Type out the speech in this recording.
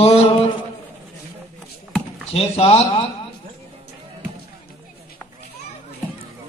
6-7।